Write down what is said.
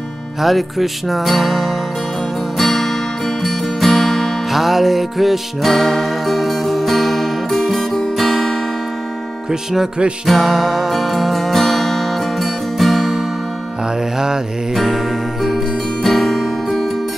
Hare Krishna, Hare Krishna, Krishna Krishna, Hare Hare.